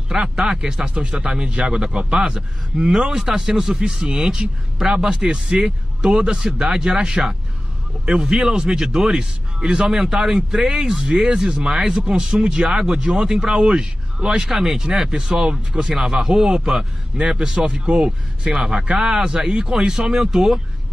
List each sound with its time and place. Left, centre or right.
0.4 s speech: centre
8.0 s speech: right
18.5 s speech: centre